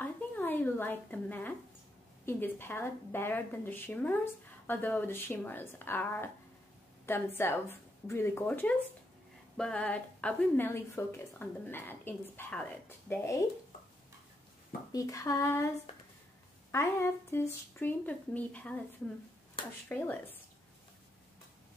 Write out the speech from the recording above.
I think I like the matte in this palette better than the shimmers, although the shimmers are themselves really gorgeous, but I will mainly focus on the matte in this palette today because I have this Dream of Me palette from Australis.